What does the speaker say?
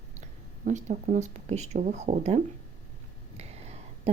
Ось так у нас поки що виходить.